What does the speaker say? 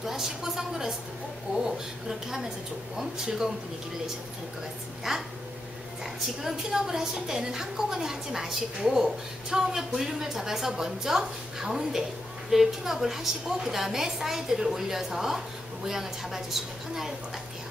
하시고 선글라스도 꽂고 그렇게 하면서 조금 즐거운 분위기를 내셔도 될 것 같습니다. 자, 지금 핀업을 하실 때는 한꺼번에 하지 마시고 처음에 볼륨을 잡아서 먼저 가운데를 핀업을 하시고 그 다음에 사이드를 올려서 모양을 잡아주시면 편할 것 같아요.